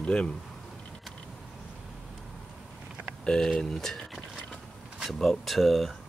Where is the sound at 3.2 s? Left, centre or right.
Centre.